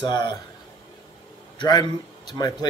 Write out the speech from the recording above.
Driving to my place.